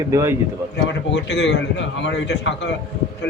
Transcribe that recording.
দেওয়াই যেতে পারে। এটা আমার পকেট থেকে গেল না, আমার ওইটা শাখা। তাহলে।